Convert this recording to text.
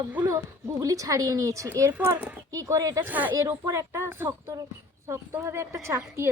সবগুলো গুগলি ছাড়িয়ে নিয়েছি। এরপর কি করে এটা এর ওপর একটা শক্তভাবে একটা চাকতি।